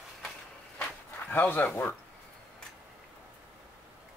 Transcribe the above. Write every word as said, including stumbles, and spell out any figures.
How's that work?